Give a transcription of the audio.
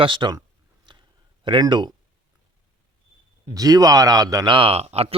కష్టం. 2 జీవారాధన. అట్లా.